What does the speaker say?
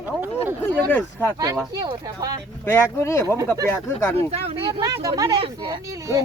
เอ้า คือยังได้คักแต่ว่า คิวเถอะพ่อ แปลกอยู่นี่ ผมก็แปลกคือกัน ตื่นมาก็มาได้ศูนย์อีหลี